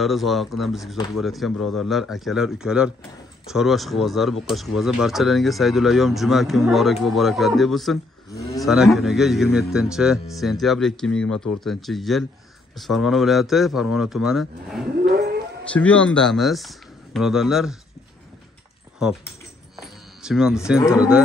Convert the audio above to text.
Uzoq yaqindan bizni kuzatib borayotgan birodarlar, akalar, ukalar, chorva ishqibozlari, buqa ishqibozlar, barchalaringga Saydul Ayyom juma kuni muborak va barakatli bo'lsin. Sana kuniga 27 sentyabr 2024-yil biz Farg'ona viloyati, Farg'ona tumani Chimyondamiz. Birodarlar, hop. Chimyon sentrida.